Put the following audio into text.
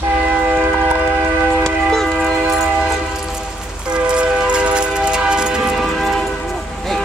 Hey.